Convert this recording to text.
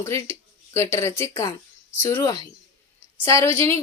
Concrete गटाराचे काम सुरू आहे. सार्वजनिक.